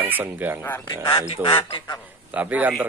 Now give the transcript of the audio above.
Senggang. Nah, itu. Tapi kan.